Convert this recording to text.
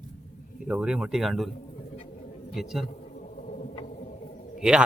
एवढी मोठी गांडूल घे, चल घे.